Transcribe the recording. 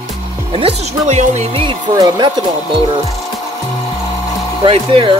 And this is really all you need for a methanol motor right there.